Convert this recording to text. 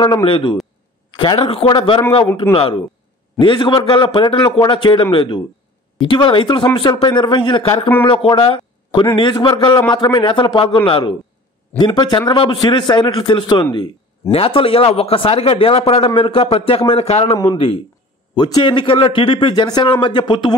లేదు. కేడర్కు కూడా దూరంగా ఉంటున్నారు. నియోజకవర్గాల్లో పర్యటనలు కూడా చేయడం లేదు. ఇటీవల రైతుల సమస్యలపై నిర్వహించిన కార్యక్రమంలో కూడా కొన్ని నియోజకవర్గాల్లో మాత్రమే నేతలు పాల్గొన్నారు. దీనిపై చంద్రబాబు సీరియస్ అయినట్లు తెలుస్తోంది. నేతలు ఇలా ఒక్కసారిగా డీలా పడడం వెనుక ప్రత్యేకమైన కారణం ఉంది. వచ్చే ఎన్నికల్లో టీడీపీ జనసేనల మధ్య పొత్తు.